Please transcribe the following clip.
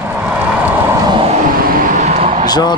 Jean.